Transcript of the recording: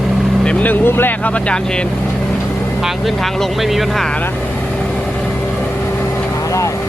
เต็มหนึ่งอุ้มแรกครับอาจารย์เทน ทางขึ้นทางลงไม่มีปัญหานะ มาได้